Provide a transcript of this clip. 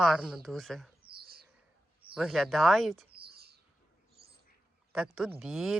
Гарно дуже виглядають. Так, тут білі.